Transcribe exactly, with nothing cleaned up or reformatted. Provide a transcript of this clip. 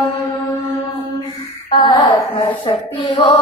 ಆತ್ಮಶಕ್ತಿ.